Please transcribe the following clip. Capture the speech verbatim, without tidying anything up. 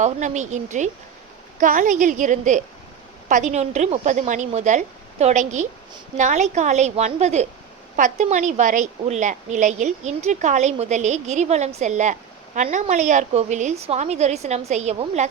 பௌர்ணமி இன்று காலையில் இருந்து பதினொன்று முப்பது மணி முதல் தொடங்கி நாளை காலை ஒன்பது பத்து மணி வரை உள்ள நிலையில் இன்று காலை முதலே கிரிவலம் செல்ல அண்ணாமலையார் கோவிலில் சுவாமி தரிசனம் செய்யவும்.